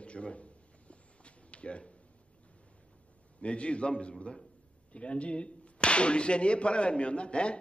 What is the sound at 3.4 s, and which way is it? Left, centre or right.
A man's voice, left.